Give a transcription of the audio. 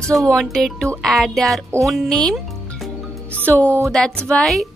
Wanted to add their own name, so that's why.